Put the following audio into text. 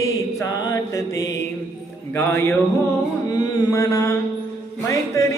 चाटते गाय होऊन मना मैत्री.